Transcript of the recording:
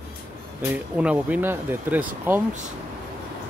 De una bobina de 3 ohms.